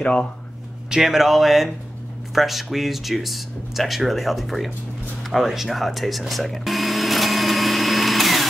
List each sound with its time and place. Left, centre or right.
0.0 s speech: left
1.0 s speech: centre
5.2 s vacuum cleaner: centre